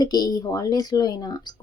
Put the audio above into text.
ఈ హాలిడేస్లో అయినా.